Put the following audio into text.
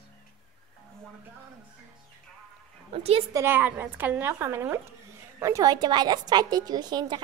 Und hier ist der Adventskalender von meinem Hund. Und heute war das zweite Türchen dran.